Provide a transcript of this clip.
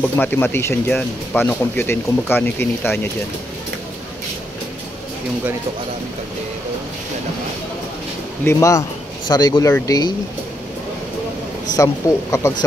Mag-mathematician dyan, paano computein kung magkano yung kinita niya dyan. Yung ganito karaming kaldero na laman. 5 sa regular day, 10 kapag sa